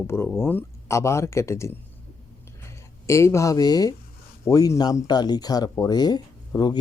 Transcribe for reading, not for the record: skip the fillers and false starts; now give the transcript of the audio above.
ব্রণ আবার কেটে দিন। এইভাবে ওই নামটা লেখার পরে রোগী।